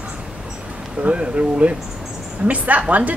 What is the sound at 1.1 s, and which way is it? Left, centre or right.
A woman's voice, right.